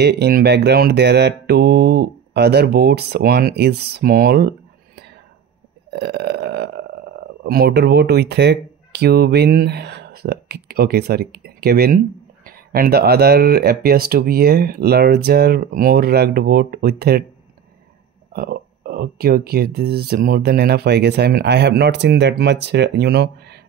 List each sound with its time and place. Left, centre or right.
0.0 s speech: right
18.3 s speech: right